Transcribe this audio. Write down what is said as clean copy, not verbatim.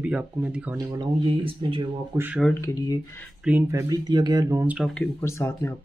भी आपको मैं दिखाने वाला हूँ। ये इसमें जो है वो आपको शर्ट के लिए प्लेन फैब्रिक दिया गया है लॉन स्टफ के ऊपर, साथ में आपको।